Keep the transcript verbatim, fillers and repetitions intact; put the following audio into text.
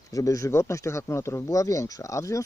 Żeby żywotność tych akumulatorów była większa. A w związku